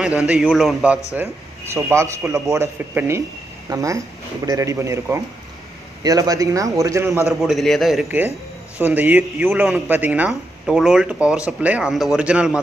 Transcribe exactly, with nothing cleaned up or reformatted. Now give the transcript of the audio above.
இது வந்து you loan box. So பாக்ஸ்குள்ளே போர்டை ஃபிட் பண்ணி நம்ம இப்படி ரெடி பண்ணியிருக்கோம். இதில் பார்த்தீங்கன்னா original mother board இதிலே தான் இருக்குது. ஸோ இந்த யூ யூலோனுக்கு பார்த்தீங்கன்னா twelve volt power supply அந்த ஒரிஜினல்.